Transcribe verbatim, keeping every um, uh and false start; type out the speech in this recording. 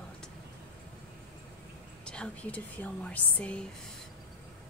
To help you to feel more safe.